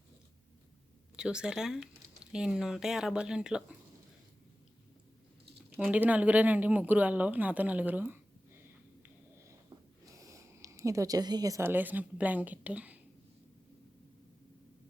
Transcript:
చూసారా ఎన్ని ఉంటాయి అరబ్బల ఇంట్లో. ఉండేది నలుగురేనండి, ముగ్గురు వాళ్ళు, నాతో నలుగురు. ఇది వచ్చేసి ఇసాలు వేసినప్పుడు బ్లాంకెట్.